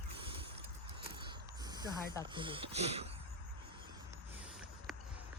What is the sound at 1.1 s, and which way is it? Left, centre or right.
Mechanisms, centre.